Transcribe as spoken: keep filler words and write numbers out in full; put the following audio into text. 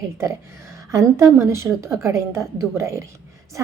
ಹೇಳ್ತಾರೆ. ಅಂಥ ಮನುಷ್ಯರ ಕಡೆಯಿಂದ ದೂರ ಇರಿ.